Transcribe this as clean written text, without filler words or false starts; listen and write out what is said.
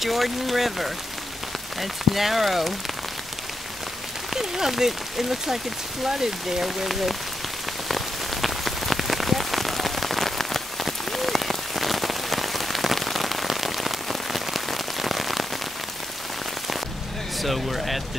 Jordan River. It's narrow. Look at how it looks like it's flooded there where the steps are. So we're at the